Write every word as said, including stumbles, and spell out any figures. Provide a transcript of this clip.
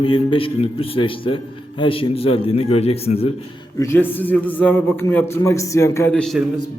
yirmi beş günlük bir süreçte her şeyin düzeldiğini göreceksinizdir. Ücretsiz yıldızname bakımı yaptırmak isteyen kardeşlerimiz